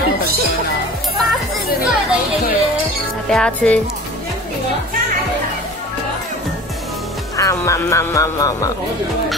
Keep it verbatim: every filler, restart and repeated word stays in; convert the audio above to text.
八十岁的爷爷，不要吃。啊妈妈妈妈妈。